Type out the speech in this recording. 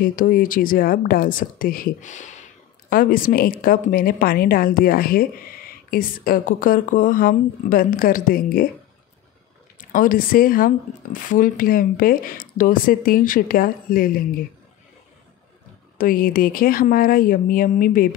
तो ये चीज़ें आप डाल सकते हैं। अब इसमें 1 कप मैंने पानी डाल दिया है। इस कुकर को हम बंद कर देंगे और इसे हम फुल फ्लेम पे 2 से 3 सीटियाँ ले लेंगे। तो ये देखिए हमारा yummy yummy baby.